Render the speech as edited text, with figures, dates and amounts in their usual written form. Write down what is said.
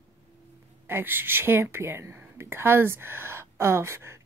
X champion because of